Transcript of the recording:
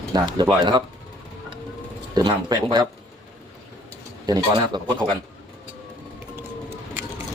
นะเรียบร้อยนะครับ เติมน้ำแป้งลงไปครับ เดี๋ยวนี้ก่อนนะครับแล้วก็คนเข้ากัน